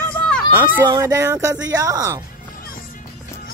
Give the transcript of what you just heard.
I'm slowing down because of y'all.